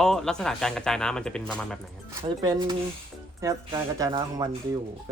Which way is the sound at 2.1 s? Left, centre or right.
Centre.